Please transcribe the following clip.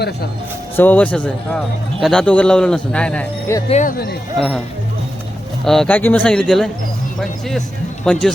1.25 वर्षाचं आहे का? दात वगैरे लावलं नसेल? नाही, ते अजून. हां हां काय किंमत सांगितली त्याला? 25. 25.